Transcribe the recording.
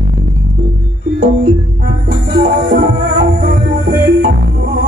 (no speech)